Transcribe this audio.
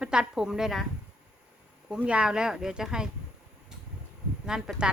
ไปตัดผมด้วยนะ ผมยาวแล้ว เดี๋ยวจะให้ นั่นไปตัด